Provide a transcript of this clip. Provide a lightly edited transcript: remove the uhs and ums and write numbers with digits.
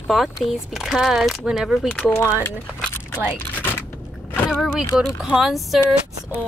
Bought these because whenever we go on, like, whenever we go to concerts